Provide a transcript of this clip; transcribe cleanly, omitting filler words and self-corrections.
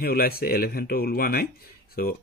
ওলাইছে, 11টো ওলোৱা নাই। চ'।